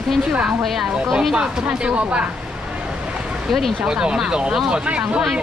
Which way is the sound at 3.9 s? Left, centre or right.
Centre.